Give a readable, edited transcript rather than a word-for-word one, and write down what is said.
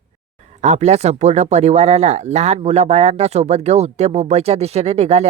आपल्या संपूर्ण परिवाराला, लहान मुलाबाळांना सोबत घेऊन ते मुंबईच्या दिशेने निघाले.